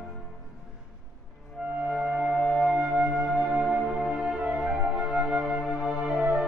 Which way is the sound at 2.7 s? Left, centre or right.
Right.